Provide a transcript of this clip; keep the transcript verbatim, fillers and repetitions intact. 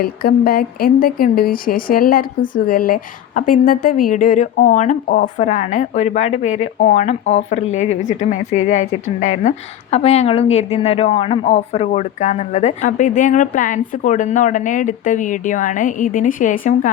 Welcome back. എന്തൊക്കെയുണ്ട് വിശേഷം? എല്ലാവർക്കും സുഖമല്ലേ? അപ്പോൾ ഇന്നത്തെ വീഡിയോ ഒരു ഓണം ഓഫറാണ്. ഒരുപാട് പേര് ഓണം ഓഫറില്ലേ ചോദിച്ചിട്ട് മെസ്സേജ് അയച്ചിട്ടുണ്ടായിരുന്നു. അപ്പോൾ ഞങ്ങളും കരുതി ഇന്നൊരു ഓണം ഓഫർ കൊടുക്കാന്നുള്ളത്. അപ്പോൾ ഇത് ഞങ്ങൾ പ്ലാന്റ്സ് കൊടുന്ന ഉടനെ എടുത്ത വീഡിയോ ആണ്. ഇതിന് ശേഷം.